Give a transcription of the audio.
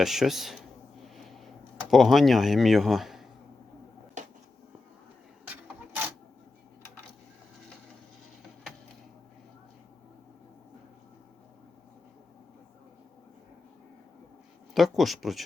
Щось. Поганяємо його. Також.